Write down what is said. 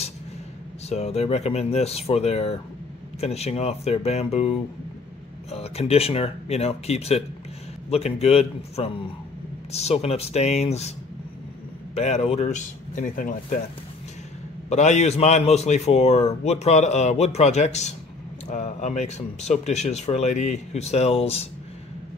So they recommend this for their finishing off their bamboo conditioner. You know, keeps it looking good from soaking up stains, bad odors, anything like that. But I use mine mostly for wood projects. I make some soap dishes for a lady who sells.